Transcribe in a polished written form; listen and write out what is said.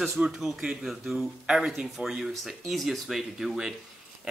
Root Toolkit will do everything for you. It's the easiest way to do it.